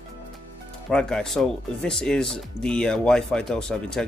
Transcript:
Right guys, so this is the Wi-Fi toaster I've been telling